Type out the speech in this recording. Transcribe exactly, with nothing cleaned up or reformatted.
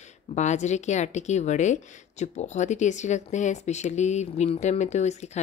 बाजरे के आटे के वड़े, जो बहुत ही टेस्टी लगते हैं, स्पेशली विंटर में तो इसके खाने।